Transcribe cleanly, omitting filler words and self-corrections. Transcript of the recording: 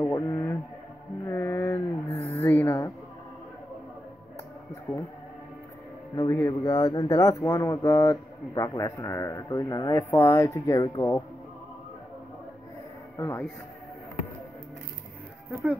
Orton and Cena. That's cool. And over here we got, and the last one we got Brock Lesnar doing an F5 to Jericho. That's nice. That's pretty.